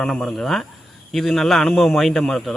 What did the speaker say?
மருந்து தான். இது நல்ல அனுபவம் வாய்ந்த மருந்து தான்.